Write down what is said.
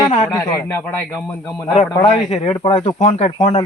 Red ના પડાય, ગમન ગમન. અરે પડાવી છે, રેડ પડાવી. તું ફોન કાઢ, ફોન.